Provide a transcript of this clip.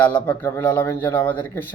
আল্লাহ পাক রব্বুল আলামিন যেন আমাদেরকে।